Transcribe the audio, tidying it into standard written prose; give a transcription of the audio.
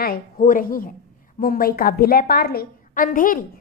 हो रही हैं। मुंबई का विले पार्ले, अंधेरी,